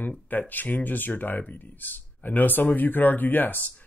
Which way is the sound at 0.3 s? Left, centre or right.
Left.